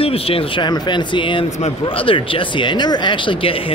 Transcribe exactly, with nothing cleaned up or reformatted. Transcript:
It's James with Shyhammer Fantasy, and it's my brother Jesse. I never actually get him.